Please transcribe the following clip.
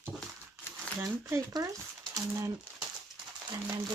10 papers, and then.